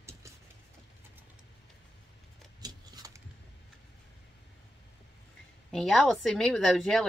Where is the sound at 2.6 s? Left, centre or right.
Centre.